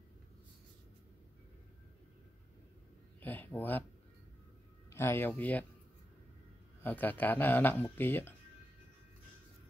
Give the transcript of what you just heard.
Đây, OH 2 LBS. Cả cán là nó nặng 1 kg.